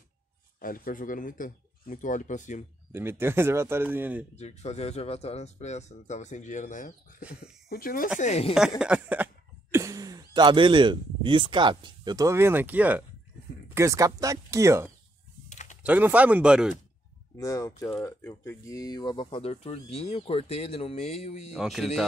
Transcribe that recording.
Aí ele fica jogando muito óleo pra cima. Ele meteu um reservatóriozinho ali. Tive que fazer um reservatório nas pressas. Eu tava sem dinheiro na época. Continua sem. Tá, beleza. E escape? Eu tô vendo aqui, ó. Porque o escape tá aqui, ó. Só que não faz muito barulho. Não, pior, eu peguei o abafador turbinho, cortei ele no meio e tirei. Ó, que ele tá.